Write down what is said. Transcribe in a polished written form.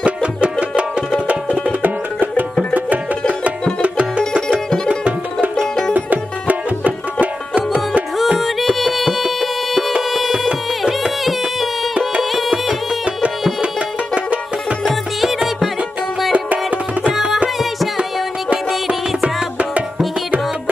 ও বন্ধু রে, নদীর ওই পারে তোমার বাড়ি, যাওয়া আইসা অনেক দেরি, যাব কি রব।